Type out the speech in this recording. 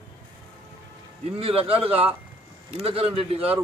ఇన్ని రకాలుగా ఇంద్రకరణ్ రెడ్డి గారు.